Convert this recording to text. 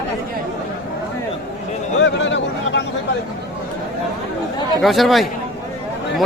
কাউসার ভাই।